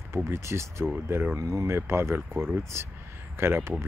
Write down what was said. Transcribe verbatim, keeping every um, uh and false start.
Publicistul de renume Pavel Coruț, care a publicat.